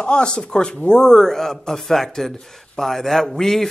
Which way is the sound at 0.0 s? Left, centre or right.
Left.